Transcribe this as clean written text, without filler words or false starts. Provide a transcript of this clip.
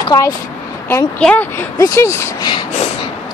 Subscribe. And yeah, this is.